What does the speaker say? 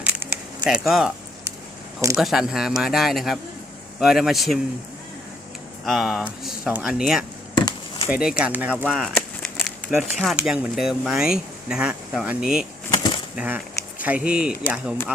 แต่ก็ ผมก็สรรหามาได้นะครับ เราจะมาชิม สองอันเนี้ย ไปด้วยกันนะครับว่า รสชาติยังเหมือนเดิมไหมนะฮะสองอันนี้ นะฮะใครที่อยากให้ผมเอา